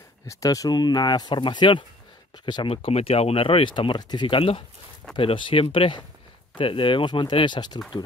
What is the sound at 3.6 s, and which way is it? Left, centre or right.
Speech, left.